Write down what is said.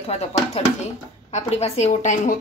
અથવા તો પથ્થરથી. આપણી પાસે એવો ટાઈમ.